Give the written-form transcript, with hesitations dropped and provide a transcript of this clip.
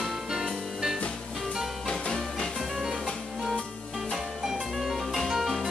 (no speech)